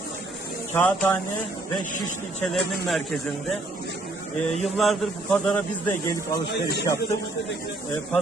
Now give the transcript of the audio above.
Kağıthane ve Şişli ilçelerinin merkezinde. Yıllardır bu pazara biz de gelip alışveriş yaptık.